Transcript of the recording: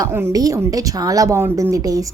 ఉండి ఉంటే చాలా బాగుంటుంది టేస్ట్.